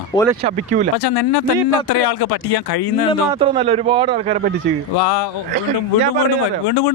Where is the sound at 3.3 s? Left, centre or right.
Centre.